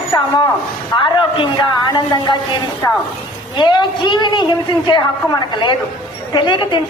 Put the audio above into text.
ఆరోగ్యంగా ఆనందంగా జీవిస్తాం. ఏ జీవిని హింసించే హక్కు మనకు లేదు. తెలియక తింటే.